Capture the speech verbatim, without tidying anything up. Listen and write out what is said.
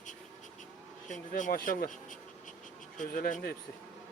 Şimdi de maşallah çözelendi hepsi.